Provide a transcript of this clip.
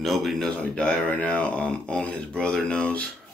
Nobody knows how he died right now. Only his brother knows.